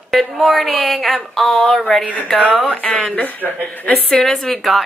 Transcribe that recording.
Good morning, I'm all ready to go, and as soon as we got